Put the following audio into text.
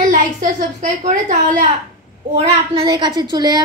Like subscribe করে তাহলে ওরা আপনাদের কাছে চলে যাবে।